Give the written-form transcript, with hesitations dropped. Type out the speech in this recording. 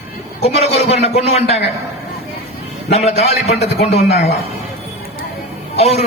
குமரகுருபரனை கொண்டு வந்துட்டாங்க. நம்மளை காலி பண்றதுக்கு கொண்டு வந்தாங்களாம். அவரு.